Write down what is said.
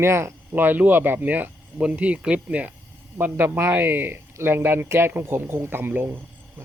เนี่ยรอยรั่วแบบเนี้ยบนที่กริปเนี่ยมันทำให้แรงดันแก๊สของผมคงต่ำลง